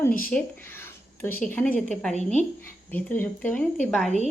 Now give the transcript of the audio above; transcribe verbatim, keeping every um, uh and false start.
নিষেধ, তো সেখানে যেতে পারিনি, ভেতরে ঢুকতে পারিনি। তো বাড়ি।